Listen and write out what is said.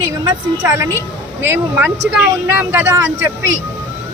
విమర్శించాలని, మేము మంచిగా ఉన్నాం కదా అని చెప్పి.